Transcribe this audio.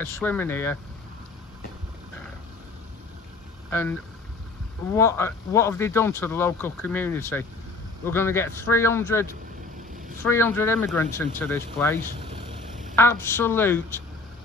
Swimming here. And what have they done to the local community? We're going to get 300 immigrants into this place. Absolute.